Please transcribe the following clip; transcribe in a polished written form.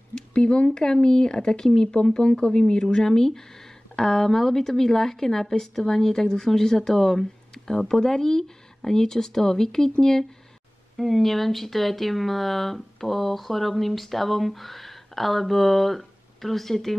Pivonkami a takými pomponkovými rúžami. A malo by to byť ľahké na pestovanie, tak dúfam, že sa to podarí a niečo z toho vykvitne. Neviem, či to je tým pochorobným stavom, alebo proste tým,